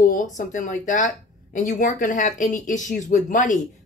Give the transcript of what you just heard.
Something like that. And you weren't going to have any issues with money.